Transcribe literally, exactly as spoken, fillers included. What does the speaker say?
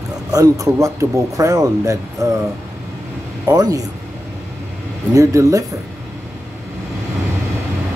Uncorruptible crown that uh, on you, and you're delivered.